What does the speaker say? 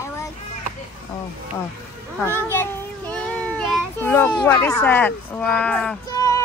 Oh. Look, what is that? Wow.